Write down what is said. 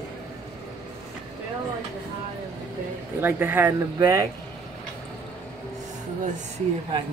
They all like to hide in the back. They like to hide in the back. So let's see if I can.